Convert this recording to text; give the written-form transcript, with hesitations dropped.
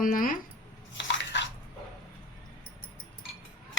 ఉందాము.